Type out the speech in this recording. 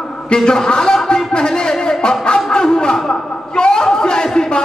कि जो हालत थी पहले और अब जो हुआ, कौन सी ऐसी बात।